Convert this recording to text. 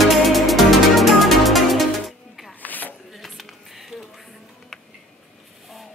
Guys, this poof.